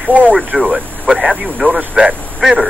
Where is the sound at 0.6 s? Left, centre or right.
Centre.